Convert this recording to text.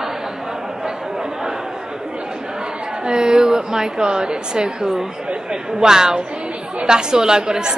Oh my god, it's so cool. Wow. That's all I've got to say.